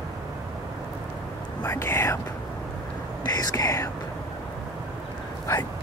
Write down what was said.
My camp. Day's camp. Like,